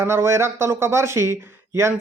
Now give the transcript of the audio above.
राहणार वैराग, तालुका बार्शी.